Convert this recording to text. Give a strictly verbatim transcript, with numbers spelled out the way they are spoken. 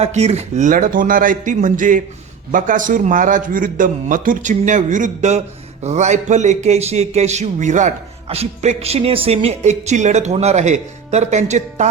अखेर लढत होणार आहे ती म्हणजे बकासूर महाराज विरुद्ध मथुर चिमण्या विरुद्ध रायफल एक्याऐंशी एक्याऐंशी विराट अशी प्रेक्षणीय सेमी एकची लढत होणार आहे. तर त्यांचे.